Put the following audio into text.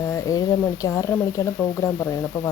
7:30 മണിക്ക് 6:30 മണിക്കാണ് പ്രോഗ്രാം പറയുന്നത്. അപ്പോൾ.